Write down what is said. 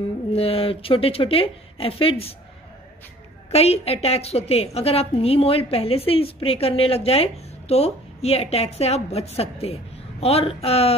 छोटे छोटे एफिड्स, कई अटैक्स होते हैं। अगर आप नीम ऑयल पहले से ही स्प्रे करने लग जाए तो ये अटैक से आप बच सकते हैं। और